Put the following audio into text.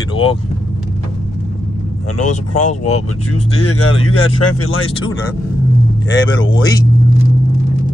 Get to walk. I know it's a crosswalk, but you still got traffic lights too now. Yeah, better wait.